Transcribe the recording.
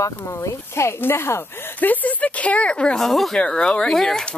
Guacamole. Okay, now, this is the carrot row. This is the carrot row right here.